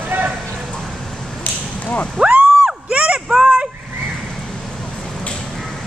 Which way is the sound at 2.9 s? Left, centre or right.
Right.